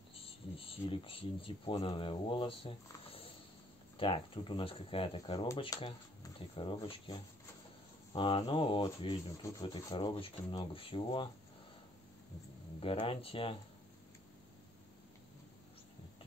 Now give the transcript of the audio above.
Синтепоновые волосы. Так, тут у нас какая-то коробочка. В этой коробочке. А, ну вот, видим, тут в этой коробочке много всего. Гарантия.